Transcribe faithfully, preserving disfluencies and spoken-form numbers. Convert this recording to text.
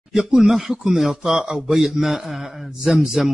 يقول: ما حكم إعطاء أو بيع ماء زمزم؟